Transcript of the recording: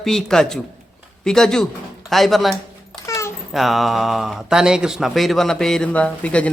Pikachu, Pikachu hi പറഞ്ഞ. ആ, തനേ കൃഷ്ണ. പേര് പറഞ്ഞ പേരെന്താ? പിക്കാച്ചു.